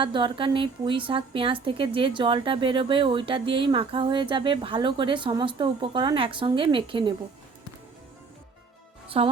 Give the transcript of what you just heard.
দরকার নেই, পুঁই শাক পেঁয়াজ থেকে যে জলটা বেরোবে ওইটা দিয়েই মাখা হয়ে যাবে। ভালো করে সমস্ত উপকরণ একসঙ্গে মেখে নেব।